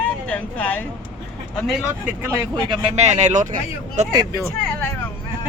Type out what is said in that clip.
แจ่มใส ตอนนี้รถติดก็เลยคุยกับแม่ๆในรถไงรถติดอยู่ ใช่อะไรแบบแม่